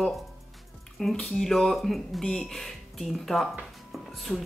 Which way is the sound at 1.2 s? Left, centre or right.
Centre.